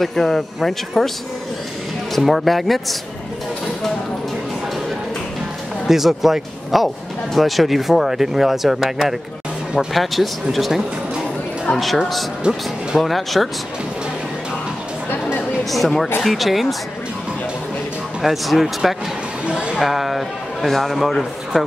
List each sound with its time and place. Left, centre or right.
0.0 s a man's voice: centre
2.1 s a man's voice: centre
5.9 s a man's voice: centre
12.4 s speech: centre
12.9 s a man's voice: centre
15.7 s a man's voice: centre
18.2 s a man's voice: centre
19.4 s speech: centre
19.8 s a man's voice: centre